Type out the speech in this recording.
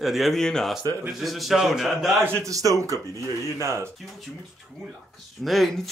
Ja, die hebben we hiernaast, hè. Dit is een sauna. Daar zit de stoomcabine. Hiernaast. Je moet het gewoon laten. Nee, niet.